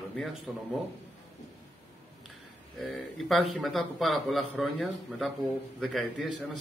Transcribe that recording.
Μακεδονία, στο νομό. Υπάρχει μετά από πάρα πολλά χρόνια, μετά από δεκαετίες, ένας